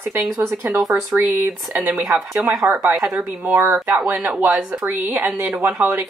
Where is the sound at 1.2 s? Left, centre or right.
Right.